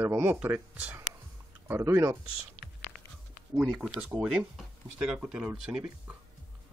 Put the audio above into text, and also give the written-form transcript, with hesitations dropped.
Servomootorit, Arduinot, hunnikutes koodi, mis tegelikult ei ole üldse nii pikk.